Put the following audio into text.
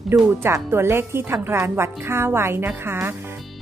ดูจากตัวเลขที่ทางร้านวัดค่าไว้นะคะ